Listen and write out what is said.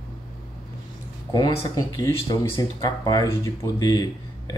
Com essa conquista, eu me sinto capaz de poder